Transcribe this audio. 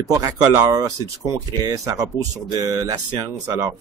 Pas racoleur, c'est du concret, ça repose sur de la science. Alors,